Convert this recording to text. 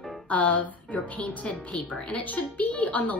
of your painted paper, and it should be on the